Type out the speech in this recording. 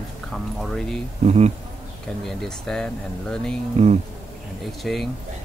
Come already. Can we understand and learning and exchange.